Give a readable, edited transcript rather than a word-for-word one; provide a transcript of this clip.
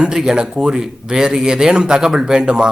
நன்றி என கூறி வேறு ஏதேனும் தகவல் வேண்டுமா?